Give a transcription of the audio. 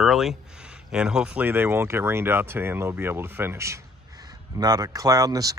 Early, and hopefully they won't get rained out today and they'll be able to finish. Not a cloud in the sky.